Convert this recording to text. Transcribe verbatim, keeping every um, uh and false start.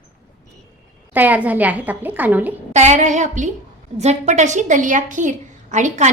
तयार झाले आहेत आपले कानोले. तयार आहे आपली झटपट अशी दलिया खीर आणि कान.